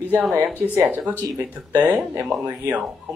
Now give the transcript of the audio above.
Video này em chia sẻ cho các chị về thực tế để mọi người hiểu, không.